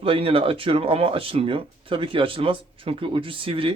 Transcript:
Burada iğneyle açıyorum ama açılmıyor. Tabii ki açılmaz. Çünkü ucu sivri.